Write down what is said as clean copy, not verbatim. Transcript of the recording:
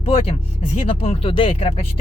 Потім, згідно пункту 9.4.